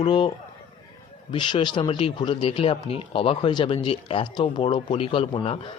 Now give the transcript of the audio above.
পুরো বিশ্ব ইজতেমাটি ঘুরে দেখলে আপনি অবাক হয়ে যাবেন যে এত বড় পরিকল্পনা।